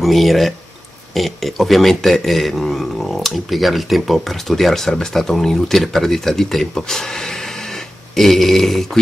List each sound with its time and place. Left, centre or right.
0.0 s a man's voice: centre